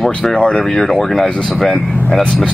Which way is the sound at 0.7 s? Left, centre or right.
Centre.